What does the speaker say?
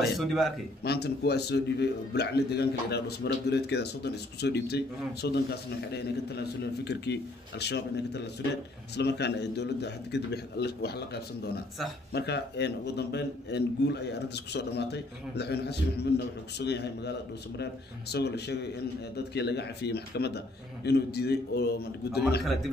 Soo dhiba arkay. Maantana kuwaa soo dhiibay oo Bulacle deegaanka la yidhahdo Dhuusamareeb duleedkeeda 30 isku soo dhiibtay. 30-kaasna waxay dhaheen inay ka talaasuleen fikirkii Al-Shabaab, inay ka talaasuleen, islamarkaana ay dowladda hadda kadib wax la qaybsan doonaan. Marka ugu dambeyn guul ayay arrintaas kusoo dhamaatay. Madaxweyne Xasan Maxamuudna wuxuu ku sugan yahay magaalada Dhuusamareeb, isagoo la sheegay in dadkii laga cafiyey maxkamadda inuu diiday oo gudoomiye. Mar kale dib.